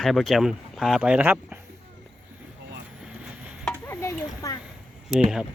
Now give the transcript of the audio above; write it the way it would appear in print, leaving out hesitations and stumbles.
ให้โปรแกรมพาไปนะครับ จะอยู่ป่า นี่ครับ